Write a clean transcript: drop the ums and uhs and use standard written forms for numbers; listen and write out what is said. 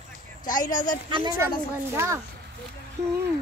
4300।